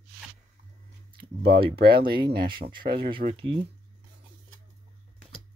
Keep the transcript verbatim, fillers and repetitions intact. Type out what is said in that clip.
Bobby Bradley, National Treasures rookie.